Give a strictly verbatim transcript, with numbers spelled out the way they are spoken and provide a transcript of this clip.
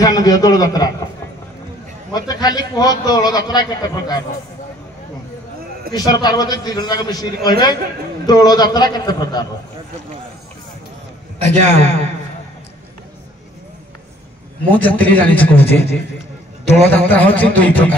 ଧ୍ୟାନ ଦିଅ। ଦୋଳ ଯାତ୍ରା ମତେ ଖାଲି କୁହ, ଦୋଳ ଯାତ୍ରା କେତେ ପ୍ରକାର? ଈଶ୍ୱର ପାର୍ବତୀ ଦି ଜଣ ଯାକ ମିଶିକି କହିବେ, ଦୋଳ ଯାତ୍ରା କେତେ ପ୍ରକାର? ଆଜ୍ଞା, ମୁଁ ଯେତିକି ଜାଣିଛି କହୁଛି। ଦୋଳ ଯାତ୍ରା ହଉଛି ଦୁଇ ପ୍ରକାର।